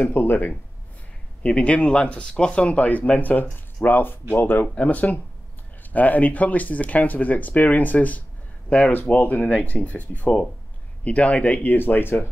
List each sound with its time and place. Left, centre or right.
0.0 s speech: left
1.4 s speech: left